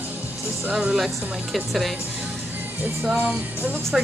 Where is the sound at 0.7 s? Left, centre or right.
Centre.